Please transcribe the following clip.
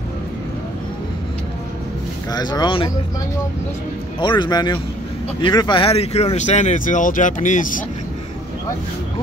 Guys are on it. Owner's manual. Even if I had it, you couldn't understand it. It's in all Japanese.